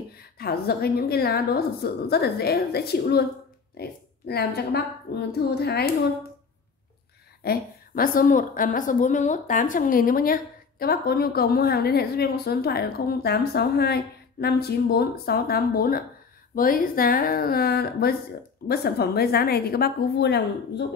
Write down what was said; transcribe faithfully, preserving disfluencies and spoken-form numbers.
Thảo dược hay những cái lá đó thực sự rất là dễ dễ chịu luôn. Đấy, làm cho các bác thư thái luôn. Đấy, mã số một, à, mã số bốn mươi mốt tám trăm nghìn các bác nhé. Các bác có nhu cầu mua hàng liên hệ giúp em có số điện thoại là không tám sáu hai năm chín bốn sáu tám bốn ạ. Với giá với với sản phẩm với giá này thì các bác cứ vui lòng giúp.